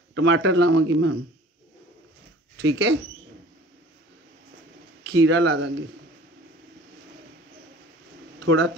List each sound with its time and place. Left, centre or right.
0.1 s a man's voice: right
2.6 s speech: right
5.0 s speech: right
8.5 s a man's voice: right